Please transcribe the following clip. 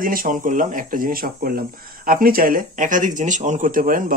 জিনিস অন করলাম, একটা জিনিস অফ করলাম। আপনি চাইলে একাধিক জিনিস অন করতে পারেন বা।